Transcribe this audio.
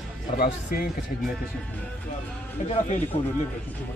64 كتحيد منها 30%. هادي راه فيها les couleurs اللي بغيتو نتوما.